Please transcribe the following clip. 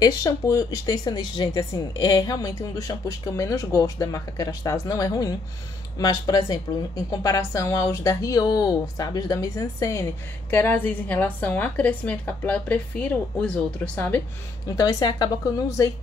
Esse shampoo extensionista, gente, assim, é realmente um dos shampoos que eu menos gosto da marca Kerastase. Não é ruim, mas, por exemplo, em comparação aos da Rio, sabe, os da Mise en Scène, Kérastase, em relação a crescimento capilar, eu prefiro os outros, sabe? Então, esse acaba que eu não usei.